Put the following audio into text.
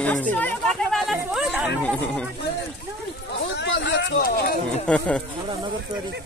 सहयोग गर्नेवाला छु।